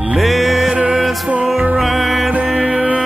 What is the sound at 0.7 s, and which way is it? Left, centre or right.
Music, right.